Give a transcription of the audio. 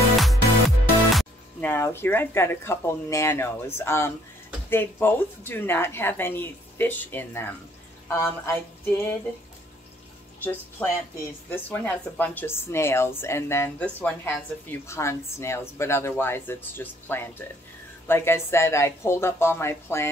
Now here I've got a couple nanos. They both do not have any fish in them. I did just plant these. This one has a bunch of snails, and then this one has a few pond snails, but otherwise it's just planted. Like I said, I pulled up all my plants.